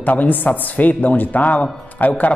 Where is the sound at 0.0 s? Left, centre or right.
Left.